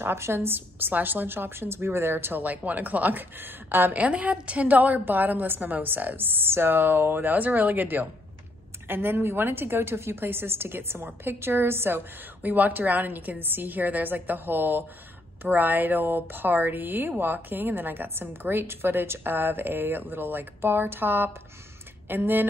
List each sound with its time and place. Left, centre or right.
0.0 s a woman's voice: right
2.4 s a woman's voice: right
3.9 s a woman's voice: right
12.4 s a woman's voice: right